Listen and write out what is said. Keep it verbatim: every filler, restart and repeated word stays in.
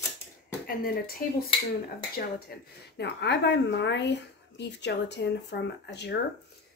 And then a tablespoon of gelatin. Now, I buy my beef gelatin from Azure.